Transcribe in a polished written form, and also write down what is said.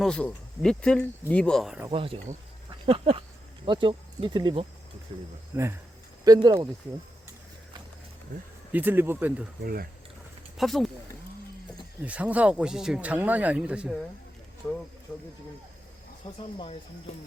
호수 리틀 리버라고 하죠. 맞죠? 리틀 리버. 리버. 네. 밴드라고도 있어요. 리틀 리버 밴드. 원래. 팝송. 이 상사화꽃이 지금 장난이 아닙니다, 지금. 저기 지금 서산마의 3점.